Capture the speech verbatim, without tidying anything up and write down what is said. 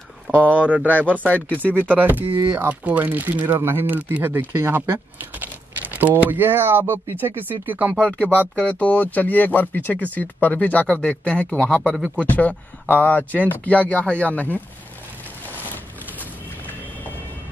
और driver side किसी भी तरह की आपको वैनिटी मिरर नहीं मिलती है, देखिए यहाँ पे। तो ये है। अब पीछे की सीट की कंफर्ट की बात करें तो चलिए एक बार पीछे की सीट पर भी जाकर देखते हैं कि वहाँ पर भी कुछ आ, चेंज किया गया है या नहीं।